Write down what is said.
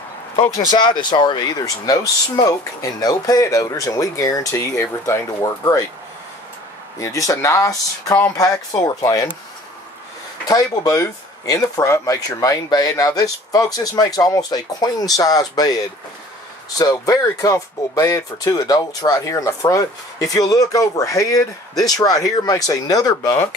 Folks, inside this RV, there's no smoke and no pet odors, and we guarantee everything to work great. You know, just a nice, compact floor plan. Table booth in the front makes your main bed. Now this, folks, this makes almost a queen-size bed. So very comfortable bed for two adults right here in the front. If you look overhead, this right here makes another bunk.